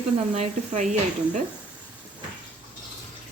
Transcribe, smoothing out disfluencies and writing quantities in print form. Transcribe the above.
ഇപ്പം നന്നായിട്ട് ഫ്രൈ ആയിട്ടുണ്ട്.